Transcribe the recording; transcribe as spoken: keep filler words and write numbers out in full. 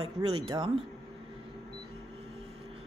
Like really dumb.